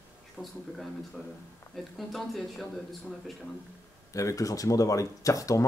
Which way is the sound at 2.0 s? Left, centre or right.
Centre.